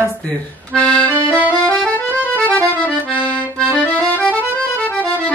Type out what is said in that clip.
Aster.